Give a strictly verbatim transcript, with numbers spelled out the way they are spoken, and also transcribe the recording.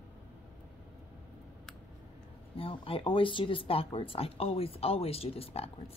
No, I always do this backwards. I always, always do this backwards.